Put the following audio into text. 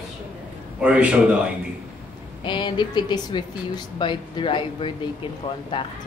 Or you show the ID. And if it is refused by the driver, they can contact